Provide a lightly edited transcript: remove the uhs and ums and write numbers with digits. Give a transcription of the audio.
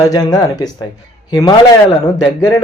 సహజంగా అనిపిస్తాయి. హిమాలయాలను దగ్గర.